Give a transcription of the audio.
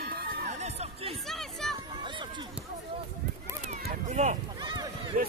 Elle est sortie. Elle est sortie. Abdullah.